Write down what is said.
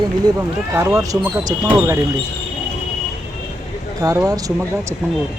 ಇಲ್ಲಿ ಬಂದ್ಬಿಟ್ಟು ಕಾರವಾರ ಶಿವಮೊಗ್ಗ ಚಿಕ್ಕಮಗಳೂರು ಗಾಡಿ ನೋಡಿ. ಕಾರವಾರ ಶಿವಮೊಗ್ಗ ಚಿಕ್ಕಮಗಳೂರು.